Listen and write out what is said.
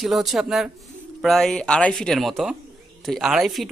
ছিল হচ্ছে আপনার প্রায় 2.5 ফিটের মতো। তো এই 2.5 ফিট।